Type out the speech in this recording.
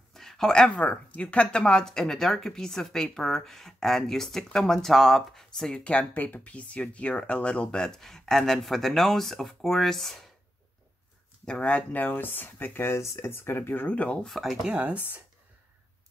However, you cut them out in a darker piece of paper and you stick them on top so you can paper piece your deer a little bit. And then for the nose, of course, the red nose, because it's going to be Rudolph, I guess.